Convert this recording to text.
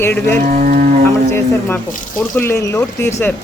7,000 అమలు చేశారు. మాకు కొడుకులు లేని లోటు తీర్చారు.